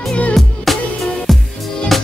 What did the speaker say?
(no speech)